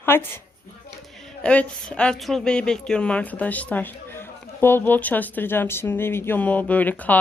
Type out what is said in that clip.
Hadi. Evet, Ertuğrul Bey'i bekliyorum arkadaşlar. Bol bol çalıştıracağım şimdi videomu böyle.